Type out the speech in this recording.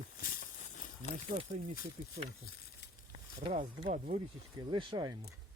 Знайшла своє місце під сонцем. Раз, два, дворічечки, лишаємо.